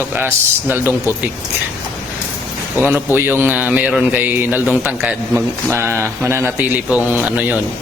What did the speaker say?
As Naldong Putik. Kung ano po yung meron kay Naldong Tangkad, mananatili pong ano yon.